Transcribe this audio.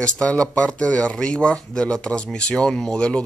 Está en la parte de arriba de la transmisión modelo.